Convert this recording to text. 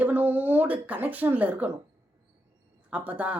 தேவனோடு கனெக்ஷன்ல இருக்கணும். அப்பதான்.